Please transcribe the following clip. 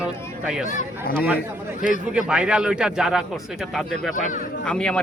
তাই আছে। আমার ফেসবুকে ভাইরাল ওইটা যারা করছে এটা তাদের ব্যাপার। আমি আমার।